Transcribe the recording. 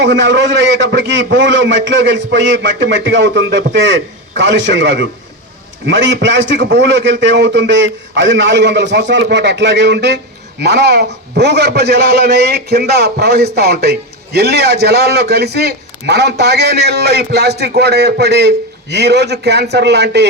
ఒక నెల రోజులు అయ్యేటప్పటికి భూమిలో మట్టిలో కలిసిపోయి మట్టి మట్టిగా అవుతుంది తప్పితే కాలుష్యం కాదు. మరి ఈ ప్లాస్టిక్ భూమిలోకి వెళ్తే ఏమవుతుంది? అది 400 సంవత్సరాల పాటు అట్లాగే ఉండి మనం భూగర్భ జలాలు అనేవి కింద ప్రవహిస్తూ ఉంటాయి. వెళ్ళి ఆ జలాల్లో కలిసి మనం తాగే నీళ్ళలో ఈ ప్లాస్టిక్ కూడా ఏర్పడి ఈ రోజు క్యాన్సర్ లాంటి.